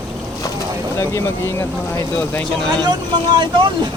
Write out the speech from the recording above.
Lagi mag-ingat mga idol. Thank you na. So ayun mga idol.